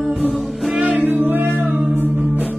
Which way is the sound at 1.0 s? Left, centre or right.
Right.